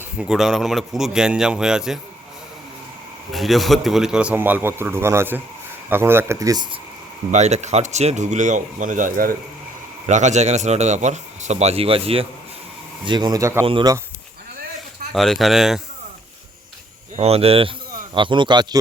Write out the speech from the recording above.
Godown এখন মানে পুরো গ্যাঞ্জাম হয়ে আছে, ভিড়ে ভর্তি বলি চলে, সব মালপত্র ঢোকানো আছে। এখনও 1:30 বাইরে খাটছে, ঢুকলে মানে জায়গার রাখার জায়গা না, সেরকম একটা ব্যাপার। সব বাজিয়ে বাজিয়ে যে কোনো যা বন্ধুরা। আর এখানে আমাদের এখনও কাজ।